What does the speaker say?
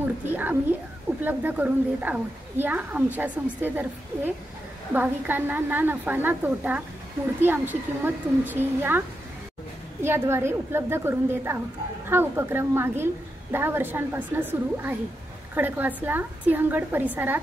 मूर्ती आम्ही उपलब्ध करून देत आहोत. या आमच्या संस्थेतर्फे भाविकांना ना नफा ना तोटा, मूर्ती आमची किंमत तुमची याद्वारे उपलब्ध करून देत आहोत. हा उपक्रम मागील 10 वर्षांपासून सुरू आहे. खडकवासला सिंहगड परिसरात.